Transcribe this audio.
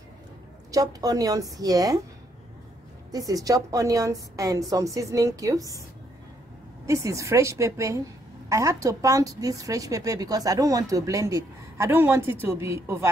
Chopped onions here. This is chopped onions and some seasoning cubes. This is fresh pepper. I had to pound this fresh pepper because I don't want to blend it. I don't want it to be over.